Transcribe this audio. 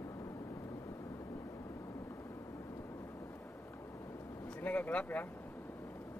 Sini agak gelap ya.